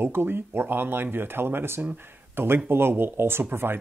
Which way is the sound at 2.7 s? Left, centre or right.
Right.